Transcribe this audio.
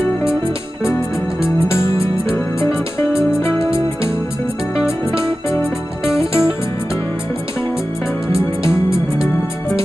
(no speech)